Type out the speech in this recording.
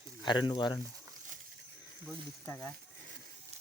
अरे नो, अरे नो. बघ, दिसता का?